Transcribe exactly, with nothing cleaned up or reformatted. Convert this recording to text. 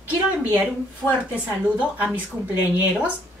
Quiero enviar un fuerte saludo a mis cumpleañeros.